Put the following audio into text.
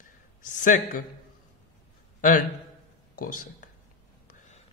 Sec and cosec.